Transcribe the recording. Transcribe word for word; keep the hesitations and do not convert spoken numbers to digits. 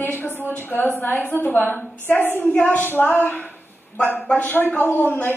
Тежка случка, знаех за това. Вся семья шла большой колонной.